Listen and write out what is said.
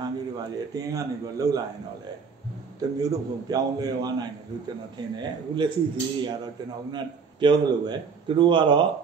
မျိုးတွေပါလေ အတင်းကနေပြီးလှုပ်လာရင်တော့လေ တမျိုးတစ်ပုံပြောင်းလဲသွားနိုင်တယ်လို့ကျွန်တော်ထင်တယ်။ အခုလက်ရှိဈေးတွေကတော့ ကျွန်တော်ခုနပြောသလိုပဲ သူတို့ကတော့